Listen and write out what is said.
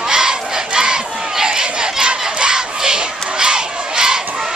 Best, the best, there is a doubt about CHS.